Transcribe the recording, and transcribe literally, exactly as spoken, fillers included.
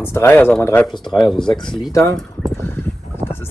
Drei, also haben wir drei plus drei, also sechs Liter. Das ist